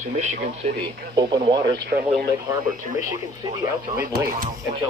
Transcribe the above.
To Michigan City, open waters from Little Neck Harbor to Michigan City out to Mid-Lake, until